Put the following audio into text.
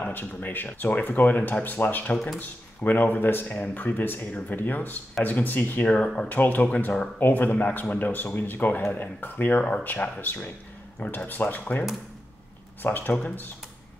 Much information. So if we go ahead and type slash tokens, we went over this in previous Aider videos. As you can see here, our total tokens are over the max window, so we need to go ahead and clear our chat history. I'm going to type slash clear, slash tokens.